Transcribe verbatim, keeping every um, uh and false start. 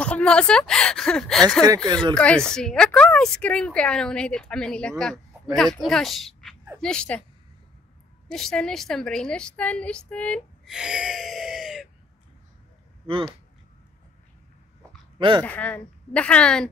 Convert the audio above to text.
ሕማቕ ሰብ። ኣይስክሪም እኮ እየ ዝበልኩ። ቆይ እሺ እኮ ኣይስክሪም እኮ ኣነ እውን ኣይተጥዕመን ኢለካ። እንካ እንካሽ ንእሽተን ንእሽተን ንእሽተን ብሬ ንእሽተን ንእሽተን። ደሓን ደሓን።